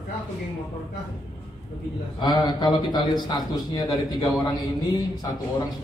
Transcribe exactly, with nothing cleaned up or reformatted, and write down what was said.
Atau geng motor kah? Lebih jelas. Uh, kalau kita lihat statusnya dari tiga orang ini, satu orang.